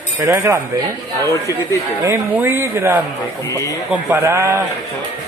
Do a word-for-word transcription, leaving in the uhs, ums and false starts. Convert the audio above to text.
Pero es grande, ¿eh? Algo chiquitito. Es muy grande. Compa- comparar.